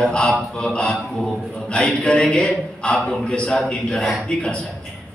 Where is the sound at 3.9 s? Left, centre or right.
Centre.